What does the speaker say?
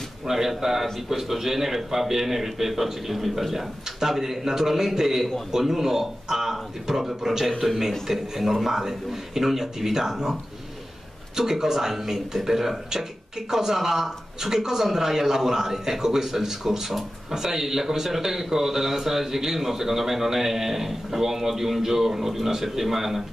Una realtà di questo genere fa bene, ripeto, al ciclismo italiano. Davide, naturalmente ognuno ha il proprio progetto in mente, è normale, in ogni attività, no? Tu che cosa hai in mente? Cioè, che cosa va, su che cosa andrai a lavorare? Ecco, questo è il discorso. Ma sai, il commissario tecnico della Nazionale di Ciclismo secondo me non è l'uomo di un giorno, di una settimana.